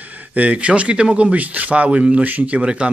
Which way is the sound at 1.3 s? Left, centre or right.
Right.